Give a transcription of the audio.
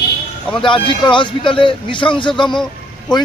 আমাদের আরজিকর হসপিটালে নৃশংসতম।